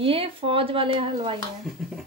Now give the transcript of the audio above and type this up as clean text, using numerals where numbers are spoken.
ये फौज वाले हलवाई हैं।